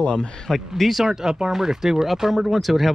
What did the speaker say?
Like, these aren't up armored. If they were up armored ones, it would have